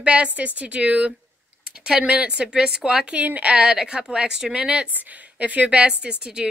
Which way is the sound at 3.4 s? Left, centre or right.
Right.